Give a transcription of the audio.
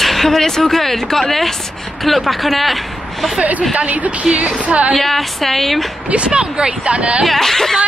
But it's all good. Got this. Can look back on it. My photos with Danny are cute. So. Yeah, same. You smell great, Danny. Yeah.